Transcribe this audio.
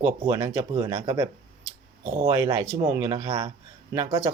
กว่าผัวนางจะเผลอนางก็แบบคอยหลายชั่วโมงอยู่นะคะ นางก็จะ